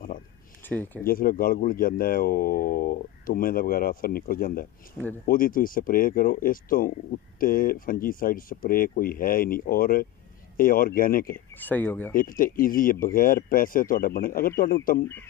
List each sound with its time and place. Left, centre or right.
0.7 s speech: centre
1.0 s speech: left
11.3 s speech: centre
12.1 s speech: left